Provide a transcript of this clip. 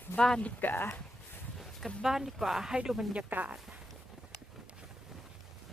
บ้านดีกว่า กลับบ้านดีกว่าให้ดูบรรยากาศ